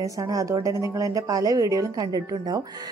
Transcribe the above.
ആണ്. അതുകൊണ്ട് തന്നെ നിങ്ങൾ എന്റെ പല വീഡിയോയിലും കണ്ടിട്ടുണ്ടാവും.